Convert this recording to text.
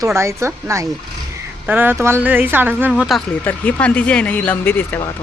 तोडायचं नाही. तर तुम्हाला लईच अडचण होत असली तर ही फांदी जी आहे ना, ही लंबी दिसते बघा.